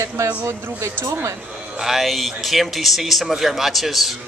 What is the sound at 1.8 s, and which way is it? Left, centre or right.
Speech, centre.